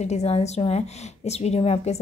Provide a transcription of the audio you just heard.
Designs जो हैं इस वीडियो में आपके।